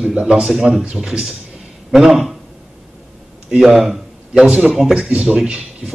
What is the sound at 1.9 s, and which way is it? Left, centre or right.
Speech, centre.